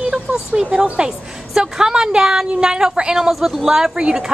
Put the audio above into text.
Beautiful, sweet little face. So come on down. United Hope for Animals would love for you to come.